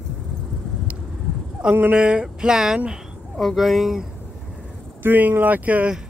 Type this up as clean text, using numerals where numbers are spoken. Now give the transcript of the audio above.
I'm gonna plan on doing like a